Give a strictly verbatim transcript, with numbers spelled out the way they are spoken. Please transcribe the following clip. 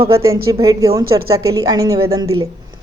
भगत यांची भेट घेऊन चर्चा केली आणि निवेदन दिले.